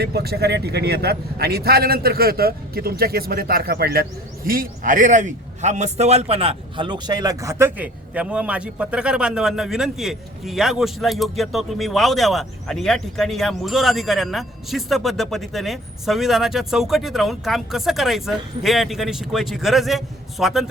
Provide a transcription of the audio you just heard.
पक्षकार या ठिकाणी येतात आणि इथं आल्यानंतर कळतं की तुमच्या केसमध्ये तारखा पडल्यात. ही अरेरावी, हा मस्तवालपणा हा लोकशाहीला घातक आहे. त्यामुळं माझी पत्रकार बांधवांना विनंती आहे की या गोष्टीला योग्य तो तुम्ही वाव द्यावा आणि या ठिकाणी या मुजोर अधिकाऱ्यांना शिस्तबद्ध पद्धतीने संविधानाच्या चौकटीत राहून काम कसं करायचं हे या ठिकाणी शिकवायची गरज आहे. स्वातंत्र्य.